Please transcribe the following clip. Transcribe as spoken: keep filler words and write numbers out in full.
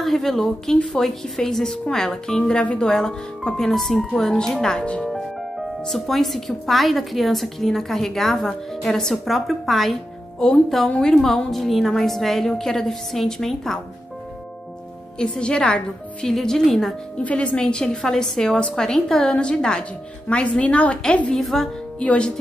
Revelou quem foi que fez isso com ela, quem engravidou ela com apenas cinco anos de idade. Supõe-se que o pai da criança que Lina carregava era seu próprio pai, ou então o irmão de Lina mais velho, que era deficiente mental. Esse é Gerardo, filho de Lina. Infelizmente, ele faleceu aos quarenta anos de idade, mas Lina é viva e hoje tem